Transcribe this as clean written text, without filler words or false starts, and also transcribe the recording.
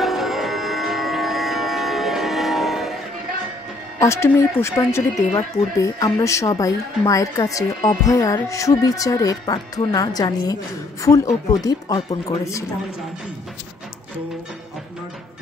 অষ্টমীর পুষ্পাঞ্জলি দেওয়ার পূর্বে আমরা সবাই মায়ের কাছে অভয়ার সুবিচারের প্রার্থনা জানিয়ে ফুল ও প্রদীপ অর্পণ করেছিলাম।